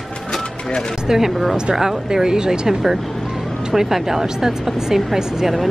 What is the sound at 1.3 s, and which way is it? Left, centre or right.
Speech, centre.